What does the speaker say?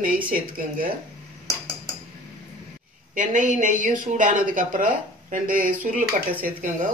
நெய் சேர்த்துக்கோங்க. எண்ணெயும் நெய்யும் சூடானதுக்கப்புறம் 2 சுருள் பட்டை சேர்த்துக்கோங்க.